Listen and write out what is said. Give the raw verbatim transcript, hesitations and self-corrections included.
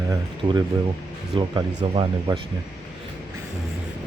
który był zlokalizowany właśnie.